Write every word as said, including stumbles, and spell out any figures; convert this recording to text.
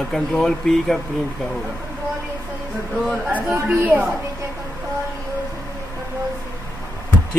Control P का print का होगा। कंट्रोल। Control S. P है। नीचे control you, control C.